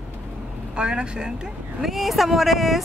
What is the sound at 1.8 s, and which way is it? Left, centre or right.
Speech, centre.